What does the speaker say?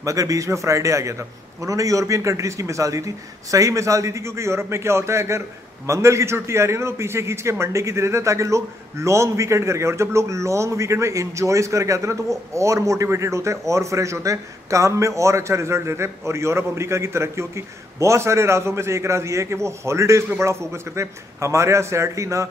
मगर बीच में फ्राइडे आ गया था। उन्होंने यूरोपियन कंट्रीज़ की मिसाल दी थी, सही मिसाल दी थी, क्योंकि यूरोप में क्या होता है, अगर मंगल की छुट्टी आ रही है ना तो पीछे खींच के मंडे की दे देते हैं ताकि लोग लॉन्ग वीकेंड करके, और जब लोग लॉन्ग वीकेंड में एंजॉय करके आते हैं ना तो वो और मोटिवेटेड होते हैं और फ्रेश होते हैं, काम में और अच्छा रिजल्ट देते हैं। और यूरोप अमेरिका की तरक्कियों की बहुत सारे राजों में से एक राज ये है कि वो हॉलीडेज़ पे बड़ा फोकस करते हैं। हमारे यहाँ सैडली ना।